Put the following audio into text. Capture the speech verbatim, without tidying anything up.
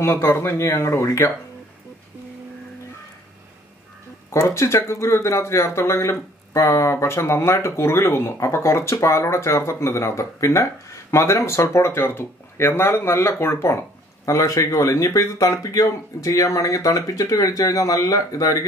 ഒന്ന് തുറന്ന് ഇനി അങ്ങോട്ട് ഒഴിക്കാം. കുറച്ച് ചക്കക്കുരു ഇതിനകത്ത് ചേർത്തുള്ളെങ്കിലും പക്ഷെ നന്നായിട്ട് കുറുകൽ വന്നു. അപ്പൊ കുറച്ച് പാലോടെ ചേർത്തിട്ടുണ്ട് ഇതിനകത്ത്. പിന്നെ മധുരം സ്വല്പോടെ ചേർത്തു. എന്നാലും നല്ല കൊഴുപ്പാണ്, നല്ല ഷേക്ക് പോലെ. ഇനിയിപ്പോ ഇത് തണുപ്പിക്കുകയോ ചെയ്യാൻ വേണമെങ്കിൽ തണുപ്പിച്ചിട്ട് കഴിച്ചു കഴിഞ്ഞാൽ നല്ല ഇതായിരിക്കും.